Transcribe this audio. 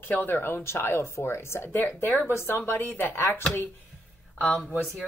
Kill their own child for it. So there was somebody that actually was here.